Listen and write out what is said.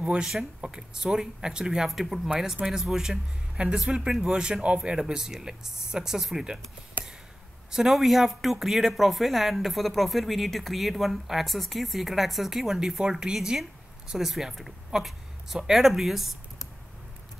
Version. Okay, sorry, actually we have to put minus minus version, and this will print version of AWS CLI. Successfully done. So now we have to create a profile, and for the profile we need to create one access key, secret access key, one default region. So this we have to do. Okay, so AWS